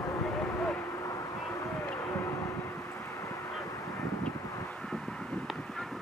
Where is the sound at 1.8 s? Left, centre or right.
Left.